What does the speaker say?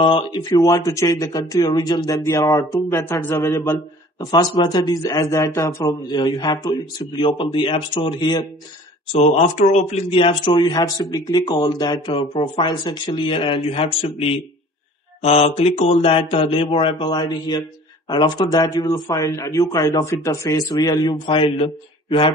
If you want to change the country or region, then there are two methods available. The first method is as that you have to simply open the App Store here. So after opening the App Store, you have to simply click on that profile section here, and you have to simply click on that name or Apple ID here. And after that, you will find a new kind of interface where you find you have